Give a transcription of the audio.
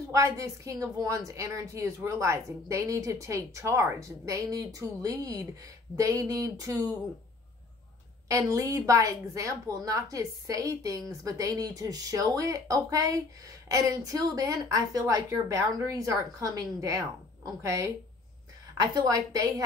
Why this King of Wands energy is realizing they need to take charge. They need to lead. They need to and lead by example, not just say things, but they need to show it, okay? And until then, I feel like your boundaries aren't coming down, okay? I feel like they